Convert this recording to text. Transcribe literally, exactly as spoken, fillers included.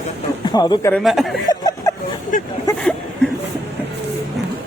ಅದು ಕರೆನ.